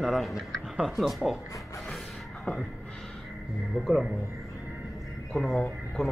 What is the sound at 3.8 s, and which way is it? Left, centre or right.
Speech, centre.